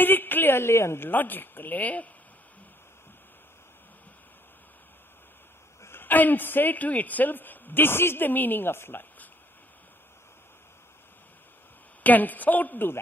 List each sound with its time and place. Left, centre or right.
0.0 s a sound: left
1.0 s a man's voice: left
5.9 s a man's voice: left
8.3 s a woman's voice: left
12.0 s a man's voice: left